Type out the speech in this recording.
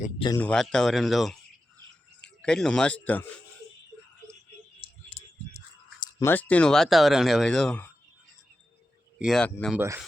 અત્યારનું વાતાવરણ જો કેટલું મસ્ત, મસ્તીનું વાતાવરણ છે ભાઈ. જો, એક નંબર.